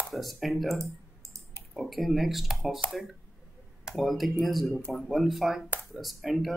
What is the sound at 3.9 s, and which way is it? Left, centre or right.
Speech, centre.